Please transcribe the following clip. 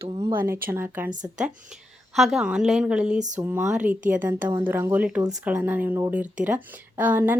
ತುಂಬಾ ಚೆನ್ನಾಗಿ ಕಾಣಿಸುತ್ತೆ. ಹಾಗೆ ಆನ್ಲೈನ್ಗಳಲ್ಲಿ ಸುಮಾರು ರೀತಿಯಾದಂಥ ಒಂದು ರಂಗೋಲಿ ಟೂಲ್ಸ್ಗಳನ್ನು ನೀವು ನೋಡಿರ್ತೀರ. ನನ್ನ.